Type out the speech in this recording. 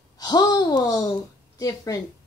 Whole different.